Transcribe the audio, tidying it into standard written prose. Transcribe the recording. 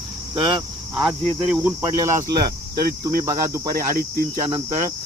तर आज हे जरी ऊन पडलेलं असलं तरी तुम्ही बघा दुपारी 2:30-3च्या नंतर.